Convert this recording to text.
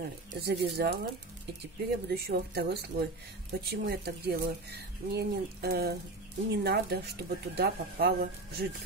Завязала. И теперь я буду еще во второй слой. Почему я так делаю? Мне не надо, чтобы туда попала жидкость.